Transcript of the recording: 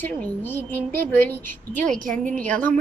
Yediğinde böyle gidiyor ya, kendini yalama.